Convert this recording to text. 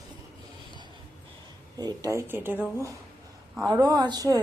এইটাই কেটে দেবো। আরও আছে।